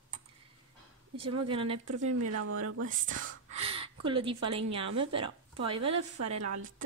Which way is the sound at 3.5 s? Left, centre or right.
Right.